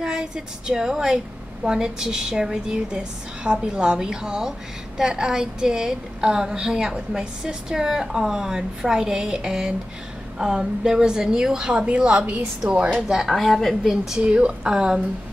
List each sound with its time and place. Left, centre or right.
0.0 s a woman's voice: centre
12.7 s a woman's voice: right
13.3 s a woman's voice: centre
14.2 s speech: right